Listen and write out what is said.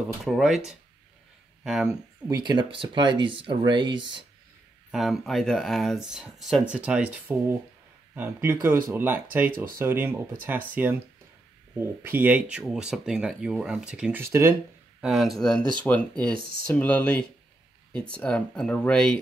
Chloride. We can supply these arrays either as sensitized for glucose or lactate or sodium or potassium or pH or something that you're particularly interested in. And then this one is similarly, it's an array.